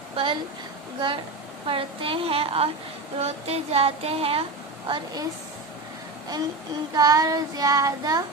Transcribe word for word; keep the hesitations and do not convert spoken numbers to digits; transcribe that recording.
पल पड़ते हैं और रोते जाते हैं और इस इनकार ज़्यादा।